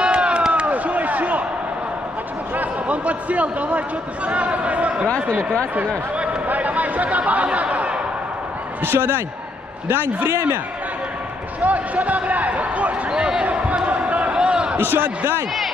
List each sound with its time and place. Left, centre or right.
0.0 s run: right
0.5 s a sound: right
2.9 s a man's voice: right
6.4 s a sound: right
8.8 s a man's voice: right
11.6 s speech: right
13.1 s basketball bounce: right
13.8 s basketball bounce: right
14.3 s a sound: right
14.8 s a man's voice: right